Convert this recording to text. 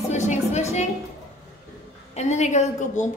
Swishing, swishing, and then it goes go bloom.